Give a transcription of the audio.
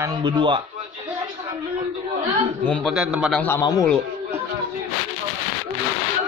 Main berdua. Ngumpetnya tempat yang sama mulu.